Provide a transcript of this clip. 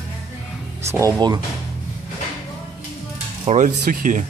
Слава богу. Вроде сухие.